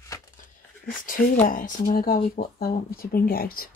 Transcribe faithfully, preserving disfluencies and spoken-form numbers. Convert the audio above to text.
There's two there, so I'm going to go with what they want me to bring out.